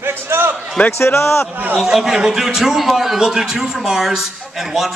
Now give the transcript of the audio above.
Mix it up! Mix it up! Okay, we'll do two from ours and one.